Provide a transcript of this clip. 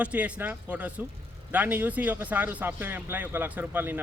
Post చేసిన photos. దాన్ని చూసి ఒకసారి సాఫ్ట్వేర్ ఎంప్లాయ్ 1 లక్ష రూపాయలు నిన్న.